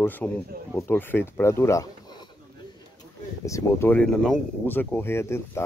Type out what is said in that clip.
São um motor feito para durar. Esse motor ele não usa correia dentada.